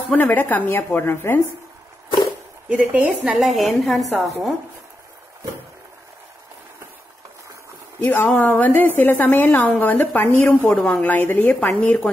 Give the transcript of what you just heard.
ஸ்பூனை விட கம்மியா போடுறேன் ஃப்ரெண்ட்ஸ். இது டேஸ்ட் நல்லா என்ஹான்ஸ் ஆகும். வந்து சில சமயம் அவங்க வந்து பன்னீரும் போடுவாங்களாம். இதுலயே பன்னீர்.